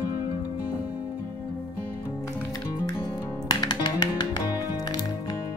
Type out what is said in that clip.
(no speech)